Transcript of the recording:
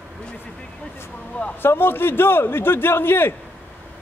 Oui, mais c'est fait exprès, c'est pour le voir. Ça monte les deux derniers.